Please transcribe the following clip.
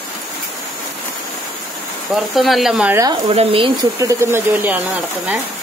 പുറത്ത് നല്ല മഴ. ഇവിടെ മീൻ ചുട്ടെടുക്കുന്ന ജോലിയാണ് നടക്കുന്നത്.